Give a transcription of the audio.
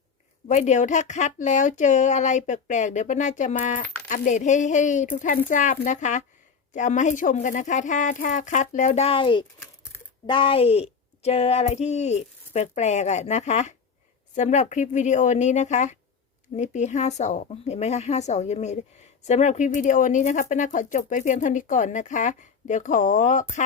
ไว้เดี๋ยวถ้าคัดแล้วเจออะไรแปลกๆ เดี๋ยวป้านาจะมาอัปเดตให้ทุกท่านทราบนะคะ จะเอามาให้ชมกันนะคะ ถ้าคัดแล้วได้เจออะไรที่แปลกๆอ่ะนะคะ สำหรับคลิปวิดีโอนี้นะคะ นี่ปี52เห็นไหมคะ52ยังมีสำหรับคลิปวิดีโอนี้นะคะป้านาขอจบไปเพียงเท่านี้ก่อนนะคะ เดี๋ยวขอคัด